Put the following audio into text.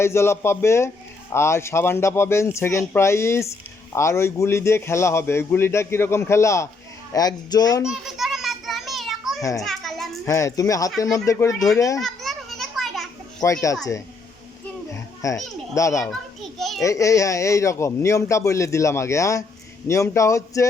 প্রাইজওয়ালা পাবে আর সাবানটা পাবেন সেকেন্ড প্রাইজ। আর ওই গুলি দিয়ে খেলা হবে। ওই গুলিটা কীরকম খেলা? একজন হ্যাঁ হ্যাঁ, তুমি হাতের মধ্যে করে ধরে কয়টা আছে? হ্যাঁ দাঁড়াও, এই এই হ্যাঁ এই রকম নিয়মটা বলে দিলাম আগে। হ্যাঁ, নিয়মটা হচ্ছে।